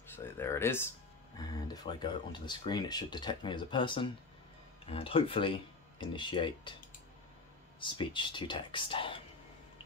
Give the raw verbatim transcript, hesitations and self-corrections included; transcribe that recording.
So there it is. And if I go onto the screen, it should detect me as a person and hopefully initiate speech to text.